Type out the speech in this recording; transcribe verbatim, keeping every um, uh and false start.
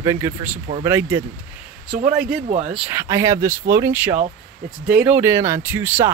Been good for support, but I didn't. So what I did was I have this floating shelf. It's dadoed in on two sides.